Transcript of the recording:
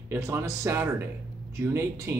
It's on a Saturday, June 18th.